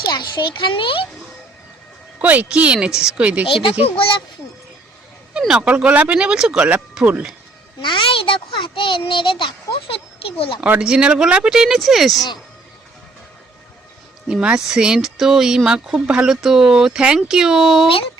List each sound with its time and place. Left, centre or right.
0.0 s a child's voice: left
2.2 s speech: centre
3.5 s a child's voice: left
5.4 s speech: centre
7.8 s a child's voice: left
10.8 s speech: centre
14.3 s speech: centre